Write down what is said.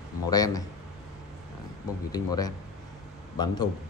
Màu đen này, bông thủy tinh màu đen, bắn thùng.